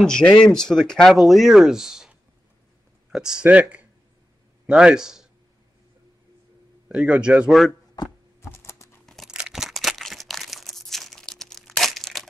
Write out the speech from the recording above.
James for the Cavaliers. That's sick. Nice. There you go, Jesward.